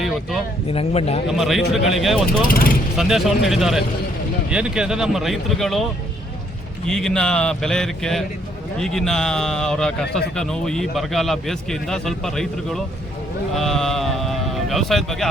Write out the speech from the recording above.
ಇವತ್ತು ನಮ್ಮ ರೈತರುಗಳಿಗೆ ಒಂದು ಸಂದೇಶವನ್ನು ನೀಡಿದ್ದಾರೆ. ಏನಕ್ಕೆ ಅಂದರೆ, ನಮ್ಮ ರೈತರುಗಳು ಈಗಿನ ಬೆಲೆ ಏರಿಕೆ, ಈಗಿನ ಅವರ ಕಷ್ಟ ಸುಖ ನೋವು, ಈ ಬರಗಾಲ ಬೇಸಿಗೆಯಿಂದ ಸ್ವಲ್ಪ ರೈತರುಗಳು ವ್ಯವಸಾಯದ ಬಗ್ಗೆ.